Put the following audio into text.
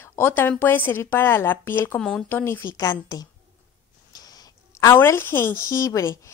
O también puede servir para la piel como un tonificante. Ahora el jengibre.